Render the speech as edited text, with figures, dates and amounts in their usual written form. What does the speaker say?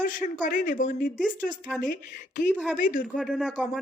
পরিদর্শন করেন এবং নির্দিষ্ট স্থানে কিভাবে দুর্ঘটনা কমানো।